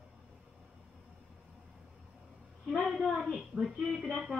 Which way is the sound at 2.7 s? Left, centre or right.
Centre.